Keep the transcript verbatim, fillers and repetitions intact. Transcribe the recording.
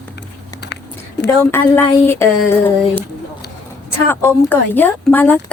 โดมอะไรเอ่ย ชะอมก็เยอะมะละ